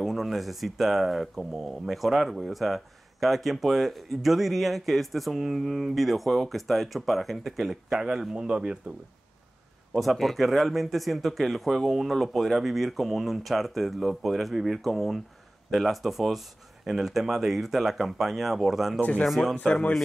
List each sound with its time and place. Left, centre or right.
0.0 s speech: centre
9.9 s speech: centre
18.9 s speech: left
19.2 s speech: centre
19.6 s a man's voice: centre